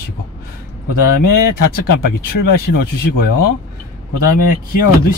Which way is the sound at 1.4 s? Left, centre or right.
Left.